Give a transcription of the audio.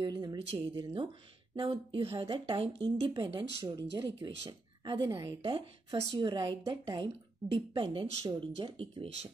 നമ്മൾ ചെയ്തിരുന്നു. Now you have the time independent Schrodinger equation. അതിനായിട്ട് first you write the time dependent Schrodinger equation.